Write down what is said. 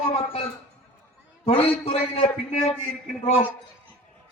மக்கள் தொழில்துறையிலே பின்னோக்கி இருக்கின்றோம்.